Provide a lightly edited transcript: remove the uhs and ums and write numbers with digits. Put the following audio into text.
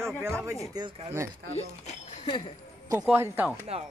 Não, pelo amor de Deus, cara. Né? Tá bom. Concorda então? Não.